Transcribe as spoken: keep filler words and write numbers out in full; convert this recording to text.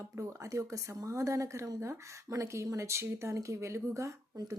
అప్పుడు అది ఒక సమాధానకరంగా మనకి మన జీవితానికి వెలుగుగా ఉంటుంది.